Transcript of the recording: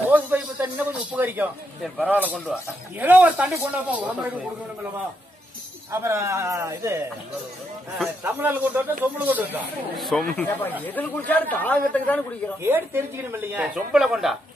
Hose pipe தண்ணி கொஞ்சம் உப்பு கறிக்கும். சரி பரவாயில்ல, கொண்டு வா. ஏதோ ஒரு தண்ணி கொண்டு வாப்பா, உடம்புக்கு கொடுக்கணும் இல்லவா? அப்புறம் இது தமிழ்நாடு கொண்டு வந்தா சொம்புல கொண்டு வந்தோம். எதுல குடிச்சாலும் தாகத்துக்கு தானே குடிக்கிறோம். கேட்டு தெரிஞ்சுக்கணும் இல்லைங்க. சொம்புல கொண்டா.